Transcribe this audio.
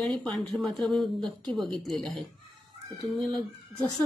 आणि पांढरे मात्र मी नक्की बघितलेले आहेत. तर तुम्हाला जसं.